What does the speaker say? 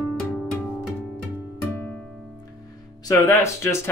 So that's just